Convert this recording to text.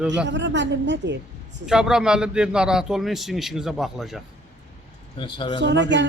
Dövlət Kamran müəllim nə deyir sizə? Kəbra müəllim deyib narahat olmayın, sizin işinizə baxılacaq. Sonra gələn.